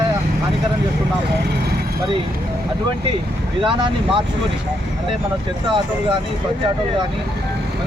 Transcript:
హానికరం చేస్తున్నామో, మరి అటువంటి విధానాన్ని మార్చుకొని, అంటే మన చెత్త ఆటోలు కానీ, స్వచ్ఛ ఆటోలు కానీ.